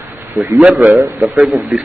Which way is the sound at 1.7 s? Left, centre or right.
Centre.